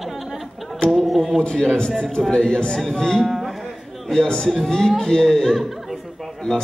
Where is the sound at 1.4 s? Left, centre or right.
Left.